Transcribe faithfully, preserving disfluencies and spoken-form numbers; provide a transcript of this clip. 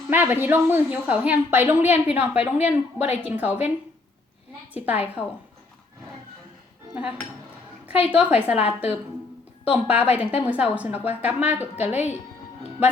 มาบัดนี้ลงมือหิวข้าวแห้งไปโรงเรียนพี่น้องไปโรงเรียนบ่ได้กินข้าวเว้น สิตายเข้า นะคะ ไข่ตัวข่อยสลัดเติบต้มปลาไปตั้งแต่มื้อเช้าซั่นดอกว่ากลับมาก็เลย